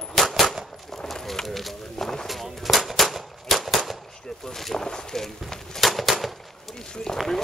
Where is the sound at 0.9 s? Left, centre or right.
Centre.